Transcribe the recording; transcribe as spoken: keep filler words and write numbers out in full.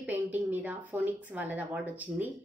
Painting మీద phonics వాళ్ళది award వచ్చింది.